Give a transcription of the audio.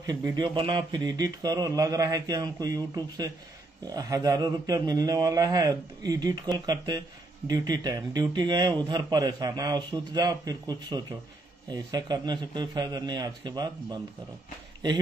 फिर वीडियो बनाओ, फिर एडिट करो। लग रहा है कि हमको यूट्यूब से हजारों रुपया मिलने वाला है, एडिट कर करते duty time, duty गए उधर परेशान, आओ सुत जाओ, फिर कुछ सोचो। ऐसा करने से कोई फायदा नहीं, आज के बाद बंद करो। यही।